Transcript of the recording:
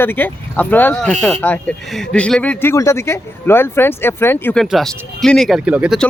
দিকে আপনার ডিস্ট্রিক্ট লাইব্রেরির ঠিক উল্টা দিকে Loyal Friends, a friend you can trust clinic আর কি লগে। তো চলো।